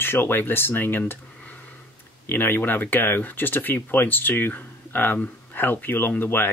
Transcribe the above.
Shortwave listening and you know you want to have a go, just a few points to help you along the way.